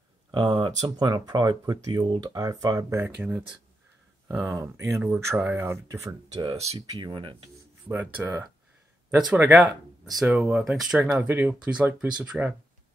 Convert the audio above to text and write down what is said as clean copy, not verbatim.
At some point, I'll probably put the old i5 back in it, and or try out a different CPU in it. But that's what I got. So thanks for checking out the video. Please like, please subscribe.